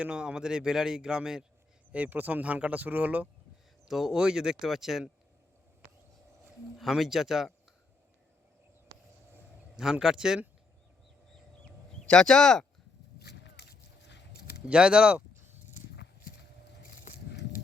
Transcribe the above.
যেন আমাদের এই বেলারি গ্রামের এই প্রথম ধান কাটা শুরু হলো। তো ওই যে দেখতে পাচ্ছেন হামিদ চাচা ধান কাটছেন। চাচা যাই দাঁড়াও।